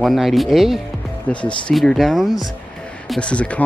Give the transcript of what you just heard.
190A. This is Cedar Downs. This is a